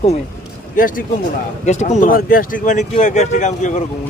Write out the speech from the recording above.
কমে। গ্যাস্ট্রিক কমবো না। গ্যাস্ট্রিক কমবো না। তোমার গ্যাস্ট্রিক মানে কি হয়? গ্যাস্ট্রিক আমি কি করে কমবো?